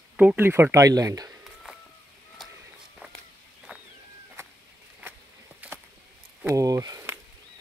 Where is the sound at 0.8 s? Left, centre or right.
Right.